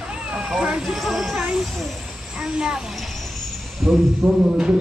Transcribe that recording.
Heard a couple times and that one. Cody's struggling a bit.